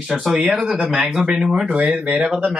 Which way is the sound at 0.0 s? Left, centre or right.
Centre.